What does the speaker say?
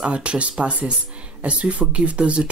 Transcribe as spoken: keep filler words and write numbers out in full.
Our trespasses, as we forgive those who